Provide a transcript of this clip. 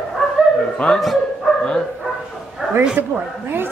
You fine? Huh? Where's the boy? Where's